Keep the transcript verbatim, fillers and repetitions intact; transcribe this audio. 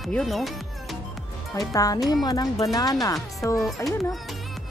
Ayun oh. May taniman ng banana. So, ayun oh.